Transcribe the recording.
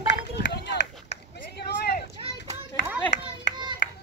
Andare dritto.